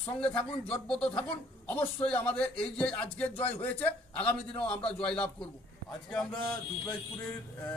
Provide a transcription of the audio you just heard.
সঙ্গে থাকুন, জোটবদ্ধ থাকুন। অবশ্যই আমাদের এই যে আজকের জয় হয়েছে, আগামী দিনেও আমরা জয়লাভ করব। আজকে আমরা দুবরাজপুরের